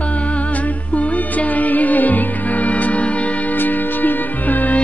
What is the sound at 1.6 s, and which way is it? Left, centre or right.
Music, left.